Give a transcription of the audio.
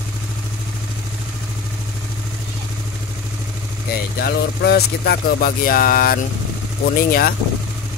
Oke, jalur plus kita ke bagian kuning ya.